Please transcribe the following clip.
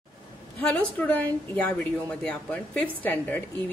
Hello student, या व्हिडिओमध्ये आपण फिफ्थ स्टँडर्ड.